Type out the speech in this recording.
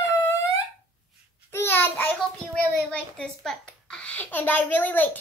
The end. I hope you really like this book. And I really liked.